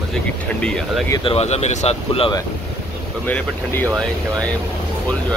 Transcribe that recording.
मज़े की ठंडी है। हालांकि ये दरवाज़ा मेरे साथ खुला हुआ है, तो मेरे पे ठंडी हवाएं फुल जो।